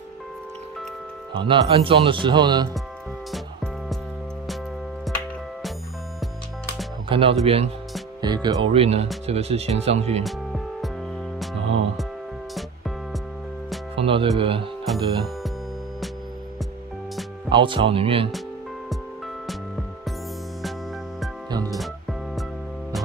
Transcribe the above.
好，那安装的时候呢，我看到这边有一个 O-ring 呢，这个是先上去，然后放到这个它的凹槽里面，这样子。然